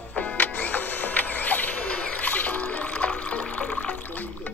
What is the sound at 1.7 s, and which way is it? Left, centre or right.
Water, centre.